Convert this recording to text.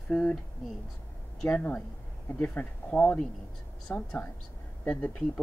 Food needs generally and different quality needs sometimes than the people.